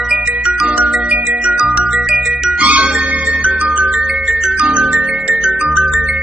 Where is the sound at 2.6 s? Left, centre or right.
Right.